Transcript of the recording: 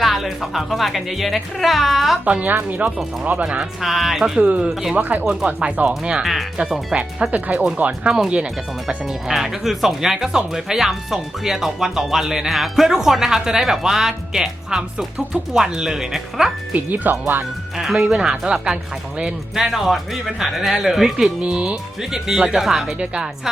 ลาเลยสอบถามเข้ามากันเยอะๆนะครับ ตอนนี้มีรอบส่ง2รอบแล้วนะ ใช่ ก็คือสมมติว่าใครโอนก่อนบ่าย2เนี่ย อ่า จะส่งแฟลชถ้าเกิดใครโอนก่อน5โมงเย็นเนี่ยจะส่งเป็นไปรษณีย์แทน ก็คือส่งยังไงก็ส่งเลยพยายามส่งเคลียร์ต่อวันต่อวันเลยนะฮะเพื่อทุกคนนะครับจะได้แบบว่าแกะความสุขทุกๆวันเลยนะครับ ปิด 22 วัน อ่า ไม่มีปัญหาสำหรับการขายของเล่น แน่นอนไม่มีปัญหาแน่ๆเลย วิกฤตนี้ วิกฤตนี้ เราจะผ่านไปด้วยกัน